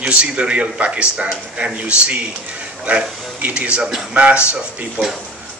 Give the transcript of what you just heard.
You see the real Pakistan and you see that it is a mass of people.